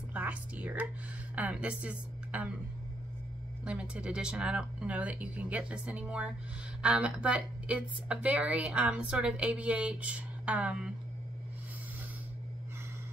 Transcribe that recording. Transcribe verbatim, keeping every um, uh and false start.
Last year. Um, this is um, limited edition. I don't know that you can get this anymore. Um, but it's a very um, sort of A B H, um,